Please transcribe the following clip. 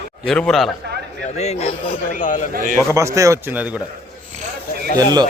ఎరుపు రాల. ఒక బస్తే వచ్చింది, అది కూడా ఎల్లో.